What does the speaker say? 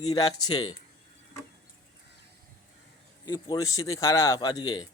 রাখছে। কি পরিস্থিতি খারাপ আজকে।